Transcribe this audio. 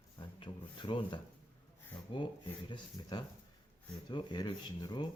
안쪽으로 들어온다 라고 얘기를 했습니다. 얘도 얘를 기준으로.